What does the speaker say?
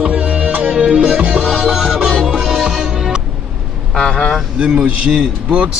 Limousine, but.